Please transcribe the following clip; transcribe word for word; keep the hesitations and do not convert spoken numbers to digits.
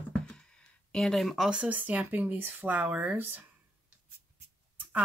And I'm also stamping these flowers.